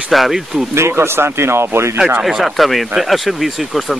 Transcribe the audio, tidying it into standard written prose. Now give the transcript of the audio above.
Il tutto di Costantinopoli, diciamo. Esattamente, al servizio di Costantinopoli.